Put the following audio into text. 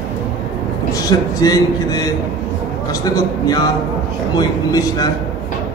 I przyszedł dzień, kiedy każdego dnia w moim umyśle